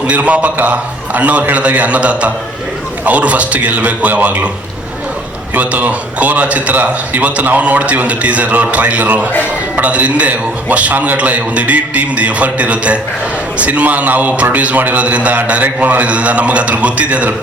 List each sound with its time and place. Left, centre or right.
0.1 s a man's voice: right
5.5 s a man's voice: right